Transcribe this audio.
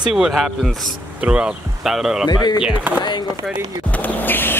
See what happens throughout. Maybe we get it from that angle, Freddie.